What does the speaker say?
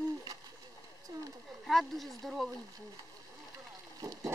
Град дуже здоровий був.